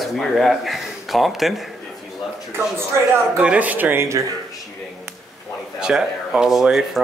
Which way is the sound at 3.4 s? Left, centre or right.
Centre.